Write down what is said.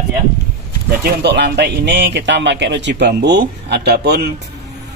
Ya. Jadi untuk lantai ini kita pakai ruji bambu. Adapun